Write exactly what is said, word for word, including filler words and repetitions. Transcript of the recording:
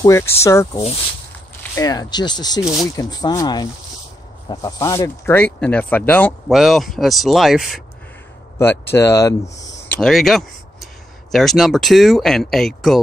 Quick circle, yeah, just to see what we can find. If I find it, great, and if I don't, well, that's life. But um, there you go. There's number two, and a